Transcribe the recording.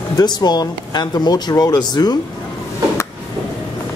This one and the Motorola Xoom.